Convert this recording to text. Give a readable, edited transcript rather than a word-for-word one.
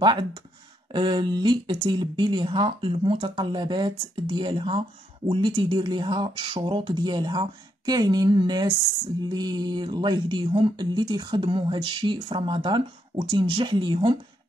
بعض اللي تيلبي ليها المتطلبات ديالها واللي تيدير ليها الشروط ديالها. كاينين الناس اللي الله يهديهم اللي تيخدموا هادشي في رمضان وتنجح ليهم.